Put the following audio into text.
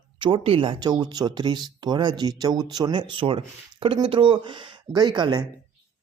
ચોટીલા 1430, ધોરાજી 1416. ખેડૂત મિત્રો, ગઈકાલે.